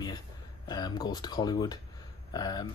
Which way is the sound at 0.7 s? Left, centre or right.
Centre.